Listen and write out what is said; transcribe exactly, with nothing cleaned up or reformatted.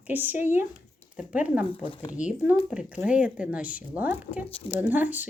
Ще є. Тепер нам потрібно приклеїти наші лапки до наших.